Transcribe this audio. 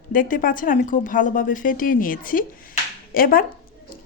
দেখতে পাচ্ছেন আমি খুব ভালোভাবে ফেটিয়ে নিয়েছি। এবার